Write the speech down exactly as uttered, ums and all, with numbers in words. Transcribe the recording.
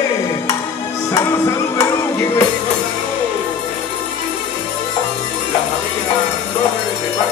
Salud, salud, Perú, quien me dijo salud. La familia Torres de parte.